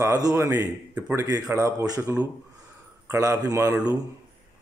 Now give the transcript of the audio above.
కాదు అని ఇప్పటికే కళా పోషకులు, కళాభిమానులు.